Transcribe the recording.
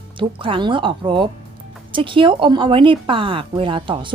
ทุกครั้งเมื่อออกรบ จะเคี้ยวอมเอาไว้ในปากเวลาต่อ